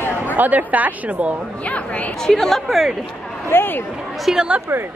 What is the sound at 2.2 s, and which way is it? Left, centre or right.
Speech, centre.